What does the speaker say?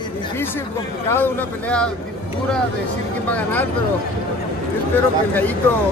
Difícil, complicado, una pelea dura de decir quién va a ganar, pero yo espero que el gallito.